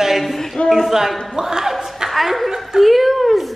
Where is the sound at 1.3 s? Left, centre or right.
Centre.